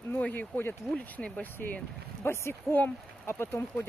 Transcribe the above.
Многие ходят в уличный бассейн босиком, а потом ходят.